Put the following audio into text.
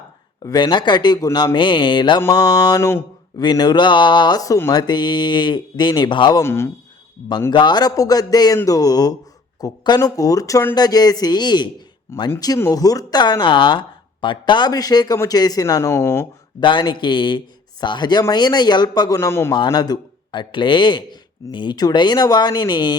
వెనకటి గుణమేలమాను వినురా సుమతి. దీని భావం, బంగారపు గద్దెయందు కుక్కను కూర్చొండజేసి మంచి ముహూర్తాన పట్టాభిషేకము చేసినను దానికి సహజమైన ఎల్పగుణము మానదు. అట్లే నీచుడైన వానిని.